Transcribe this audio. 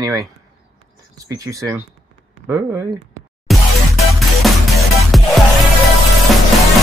Anyway, speak to you soon. Bye.